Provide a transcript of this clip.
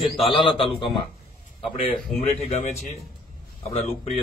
તાલાલા તાલુકામાં આપણે ઉમરેઠી ગામે છીએ. આપણા લોકપ્રિય